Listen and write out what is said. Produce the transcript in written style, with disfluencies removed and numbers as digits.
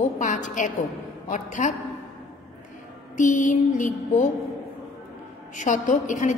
5 একক, অর্থাৎ 3 লিখব শতক, এখানে।